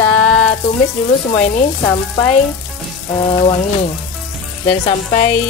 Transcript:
Kita tumis dulu semua ini sampai wangi dan sampai